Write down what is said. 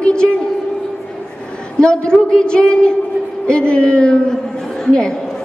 Drugi dzień, no drugi dzień, nie.